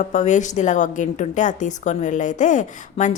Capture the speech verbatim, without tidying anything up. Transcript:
వేస్ట్ది ఇలాగ ఒక గెంటు ఉంటే అది తీసుకొని వెళ్ళైతే మంచి.